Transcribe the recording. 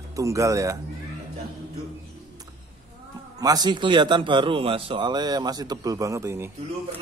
Tunggal ya. Masih kelihatan baru, Mas, soalnya masih tebel banget ini.